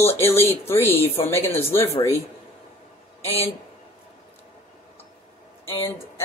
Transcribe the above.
Elite 3 for making this livery, and.